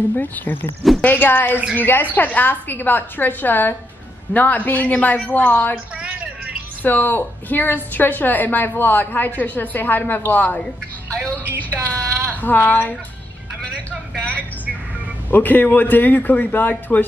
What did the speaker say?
The bridge tripping. Hey guys, you guys kept asking about Trisha not being in my vlog. So here is Trisha in my vlog. Hi Trisha, say hi to my vlog. Hi Olguita. Hi. I'm gonna come back soon. Okay, what day are you coming back,